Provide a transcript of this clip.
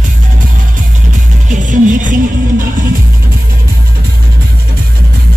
Mixing.